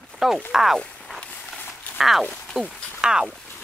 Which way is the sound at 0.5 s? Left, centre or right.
Centre.